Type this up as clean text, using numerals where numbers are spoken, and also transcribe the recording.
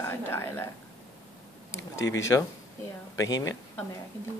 Dialect. TV show? Yeah. Bahamian? American TV.